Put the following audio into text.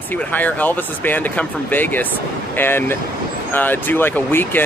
He would hire Elvis's band to come from Vegas and do like a weekend.